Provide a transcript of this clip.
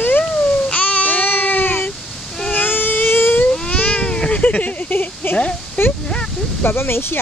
爸爸没笑。